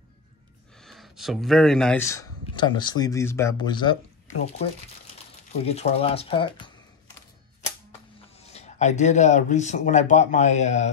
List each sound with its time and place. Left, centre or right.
0.7 s speech: centre
5.5 s speech: left
8.4 s speech: left